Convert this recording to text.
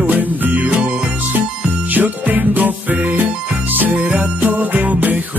En Dios, yo tengo fe, será todo mejor.